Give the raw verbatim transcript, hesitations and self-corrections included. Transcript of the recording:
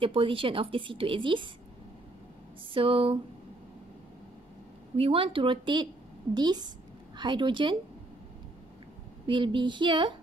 The position of the C two axis. So we want to rotate this hydrogen will be here.